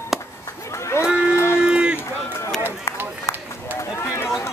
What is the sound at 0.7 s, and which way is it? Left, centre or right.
Crowd, left.